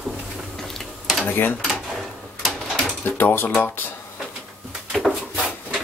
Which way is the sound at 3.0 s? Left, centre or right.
Left.